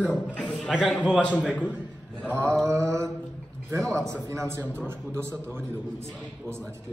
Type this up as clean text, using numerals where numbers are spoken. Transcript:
Tak vo vašom veku? A venovať sa financiám trošku, dosť sa to hodí do budúcna, poznať tie.